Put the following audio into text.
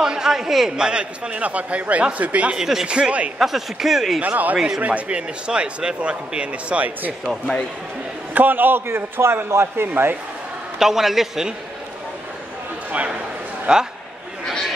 Out here, mate. No, because funny enough, I pay rent to be in this site. That's a security reason, I pay rent to be in this site, so therefore I can be in this site. Piss off, mate. Can't argue with a tyrant like him, mate. Don't want to listen. Tyrant. Huh?